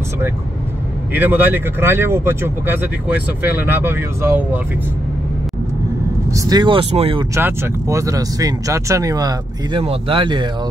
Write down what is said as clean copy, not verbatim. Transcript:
Sam rekao. Idemo dalje ka Kraljevu pa ćemo pokazati koje sam fele nabavio za ovu Alficu. Stigao smo i u Čačak, pozdrav svim Čačanima, idemo dalje, ali